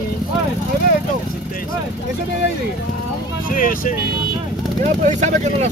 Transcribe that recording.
Alberto, ¿eso no es de Sí, sí. Ya, pues, sabe que no la